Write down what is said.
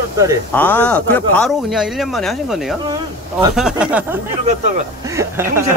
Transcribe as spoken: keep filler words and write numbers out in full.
달에. 아, 그냥 바로 그냥 일 년 만에 하신 거네요? 응. 어. 고기를 갖다가 평생.